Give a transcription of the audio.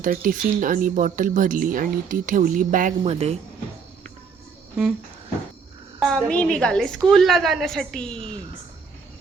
तर टिफिन आणि बॉटल भरली आणि ती ठेवली बॅगमध्ये. मी निघाले स्कूलला जाण्यासाठी.